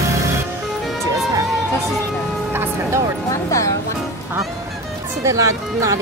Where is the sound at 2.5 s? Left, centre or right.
Right.